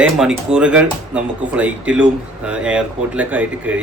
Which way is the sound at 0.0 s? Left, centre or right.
Centre.